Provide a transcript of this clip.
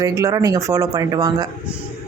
ரெகுலராக நீங்கள் ஃபாலோ பண்ணிட்டு வாங்க.